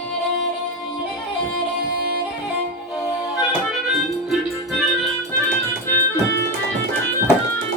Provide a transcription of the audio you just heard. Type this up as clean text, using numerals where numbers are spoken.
(no speech)